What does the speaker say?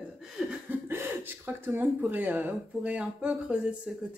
Je crois que tout le monde pourrait un peu creuser de ce côté.